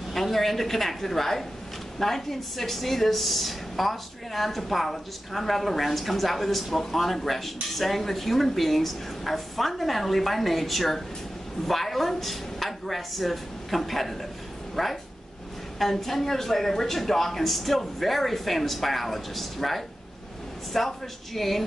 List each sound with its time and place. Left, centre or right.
0.1 s a woman's voice: centre